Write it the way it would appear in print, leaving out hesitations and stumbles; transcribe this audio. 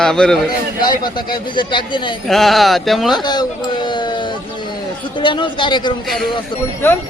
बरोबर. काय आता काय भिजत टाकते नाही. हा, त्यामुळं आता सुतळ्यानंच कार्यक्रम चालू असतो.